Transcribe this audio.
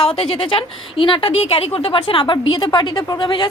দাওয়াতে যেতে চান, ইনারটা দিয়ে ক্যারি করতে পারছেন, আবার বিয়েতে পার্টিতে প্রোগ্রামে।